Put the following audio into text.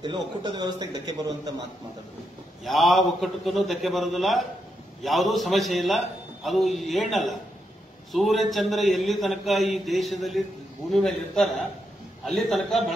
ಎಲ್ಲ ಒಕ್ಕೂಟದ ವ್ಯವಸ್ಥೆಗೆ ಧಕ್ಕೆ ಬರುವಂತ ಮಾತು ಮಾತಾಡೋದು. ಯಾವ ಒಕ್ಕೂಟಕ್ಕೂ ಧಕ್ಕೆ ಬರೋದಿಲ್ಲ, ಯಾವುದೂ ಸಮಸ್ಯೆ ಇಲ್ಲ. ಅದು ಏನಲ್ಲ, ಸೂರ್ಯಚಂದ್ರ ಎಲ್ಲಿ ತನಕ ಈ ದೇಶದಲ್ಲಿ ಭೂಮಿ ಮೇಲೆ ಇರ್ತಾರ ಅಲ್ಲಿ ತನಕ.